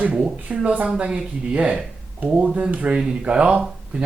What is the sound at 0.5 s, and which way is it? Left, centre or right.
A man's voice, right.